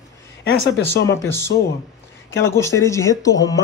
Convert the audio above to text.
Essa pessoa é uma pessoa que ela gostaria de retomar.